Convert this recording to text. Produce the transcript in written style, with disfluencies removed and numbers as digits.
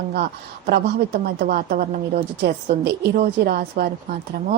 ప్రభావితమైతే వాతావరణం ఈరోజు చేస్తుంది. ఈరోజు ఈ రాశి వారికి మాత్రము.